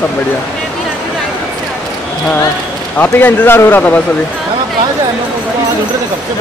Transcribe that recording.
सब बढ़िया। हाँ, आप ही का इंतज़ार हो रहा था बस अभी।